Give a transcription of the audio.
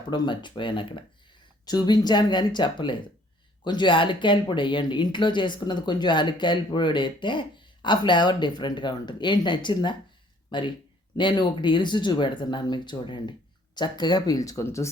చెప్పడం మర్చిపోయాను, అక్కడ చూపించాను కానీ చెప్పలేదు. కొంచెం యాలక్కాయల పొడి వేయండి. ఇంట్లో చేసుకున్నది కొంచెం యాలక్కాయల పొడి వేస్తే ఆ ఫ్లేవర్ డిఫరెంట్గా ఉంటుంది. ఏంటి నచ్చిందా? మరి నేను ఒకటి ఇరుసు చూపెడుతున్నాను మీకు చూడండి. చక్కగా పీల్చుకొని.